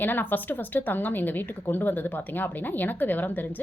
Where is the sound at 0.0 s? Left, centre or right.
Left.